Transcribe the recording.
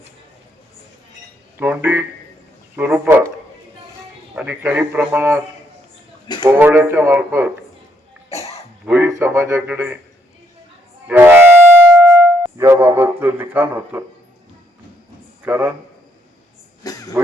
तोंडी स्वरूपात आणि काही प्रमाणात पोवाड्याच्या मार्फत भोई समाजाकडे याबाबतचं लिखाण होतं, कारण.